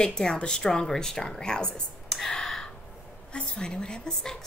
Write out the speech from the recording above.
Take down the stronger and stronger houses. Let's find out what happens next.